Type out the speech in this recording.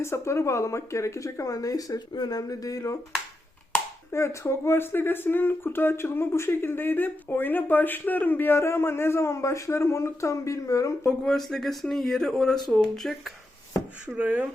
Hesapları bağlamak gerekecek ama neyse, önemli değil o. Evet, Hogwarts Legacy'nin kutu açılımı bu şekildeydi. Oyuna başlarım bir ara ama ne zaman başlarım onu tam bilmiyorum. Hogwarts Legacy'nin yeri orası olacak. Şuraya.